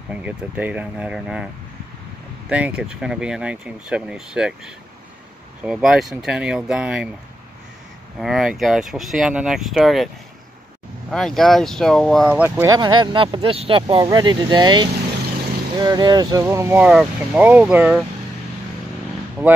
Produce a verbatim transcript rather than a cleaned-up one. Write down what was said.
If I can get the date on that or not. I think it's gonna be in nineteen seventy-six. So a bicentennial dime. All right, guys, we'll see you on the next target. All right, guys, so uh, like we haven't had enough of this stuff already today. Here it is, a little more of some older.